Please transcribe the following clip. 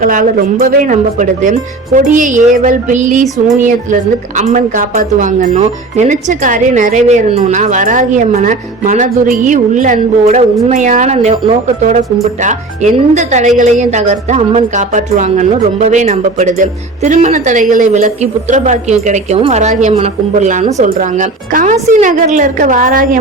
மக்களால் ரொம்பவே நம்பப்படுது. கொடிய ஏவல் பில்லி சூனியத்திலிருந்து அம்மன் காப்பாத்துவாங்கன்னும், நினைச்ச காரியம் நிறைவேறணும்னா வராகி அம்மனை மனதுருகி உள்ள அன்போட உண்மையான நோக்கத்தோட கும்பிட்டா எந்த தடைகளையும் தகர்த்து அம்மன் காப்பாற்றுவாங்கன்னு ரொம்பவே நம்பப்படுது. திருமண தடைகளை விலக்கி புத்திரபாக்கியம் கிடைக்கவும் வராகி அம்மனை கும்பிடலாம்னு சொல்றாங்க. காசி நகர்ல இருக்க வாராகி.